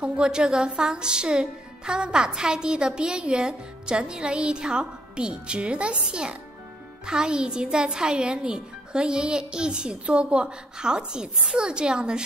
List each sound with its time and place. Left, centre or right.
0.0 s a woman's voice: centre